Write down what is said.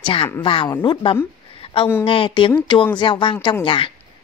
Chạm vào nút bấm, ông nghe tiếng chuông reo vang trong nhà.